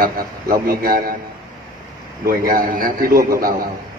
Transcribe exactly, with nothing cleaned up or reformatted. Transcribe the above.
เรามีงาน หน่วยงานนะที่ร่วมกับเรา